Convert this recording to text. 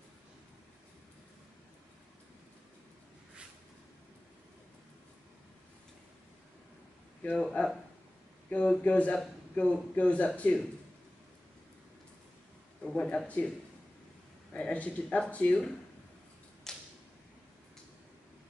Go up, goes up, goes up 2. Or went up 2. Right, I shifted up 2.